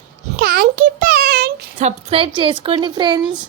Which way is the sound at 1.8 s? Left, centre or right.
Right.